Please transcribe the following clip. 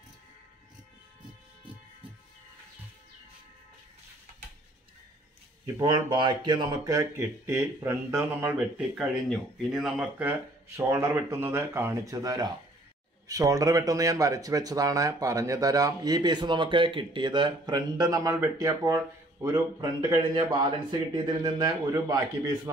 ഇപ്പോൾ ബാക്കി നമുക്ക് കിട്ടി. ഫ്രണ്ട് നമ്മൾ വെട്ടിക്കഴിഞ്ഞു. ഇനി നമുക്ക് ഷോൾഡർ വെട്ടുന്നത് കാണിച്ചു തരാം. ഷോൾഡർ വെട്ടുന്നത് ഞാൻ വരച്ചു വെച്ചതാണ്, പറഞ്ഞു തരാം. ഈ പീസ് നമുക്ക് കിട്ടിയത് ഫ്രണ്ട് നമ്മൾ വെട്ടിയപ്പോൾ ഒരു ഫ്രണ്ട് കഴിഞ്ഞ് ബാലൻസ് കിട്ടിയതിൽ നിന്ന് ഒരു ബാക്കി പീസ്.